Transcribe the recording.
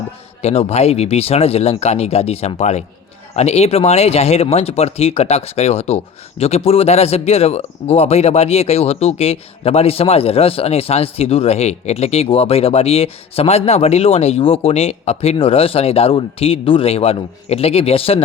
તેનો ભાઈ વિભીષણ જ લંકાની ગાદી સંભાળે અને એ પ્રમાણે જાહેર મંચ પરથી કટાક્ષ કર્યો હતો. જોકે પૂર્વ ધારાસભ્ય ગોવાભાઈ રબારીએ કહ્યું હતું કે રબારી સમાજ રસ અને સાંસથી દૂર રહે, એટલે કે ગોવાભાઈ રબારીએ સમાજના વડીલો અને યુવકોને અફીણનો રસ અને દારૂથી દૂર રહેવાનું, એટલે કે વ્યસન.